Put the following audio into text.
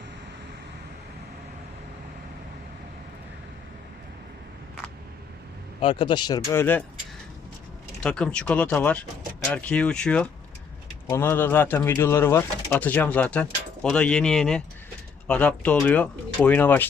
Arkadaşlar böyle takım çikolata var. Erkeği uçuyor. Ona da zaten videoları var. Atacağım zaten. O da yeni yeni adapte oluyor. Oyuna başladı.